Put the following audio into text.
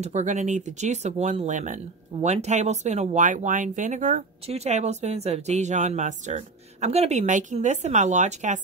We're going to need the juice of 1 lemon, 1 tablespoon of white wine vinegar, 2 tablespoons of Dijon mustard. I'm going to be making this in my Lodge cast